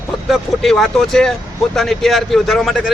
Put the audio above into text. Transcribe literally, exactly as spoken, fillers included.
ફક્ત ખોટી વાતો છે, પોતાની ટીઆરપી વધારવા માટે.